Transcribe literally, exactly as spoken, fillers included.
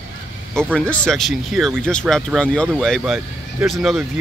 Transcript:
Over in this section here, we just wrapped around the other way, but there's another view.